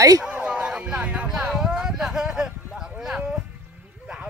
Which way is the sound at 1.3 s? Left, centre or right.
Centre.